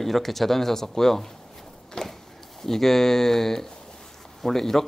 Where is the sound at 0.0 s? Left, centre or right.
Centre.